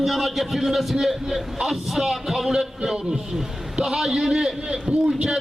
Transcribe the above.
Yana getirilmesini asla kabul etmiyoruz. Daha yeni bu ülke.